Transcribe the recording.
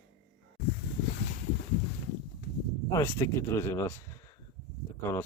Ось такі, друзі, у нас така у нас.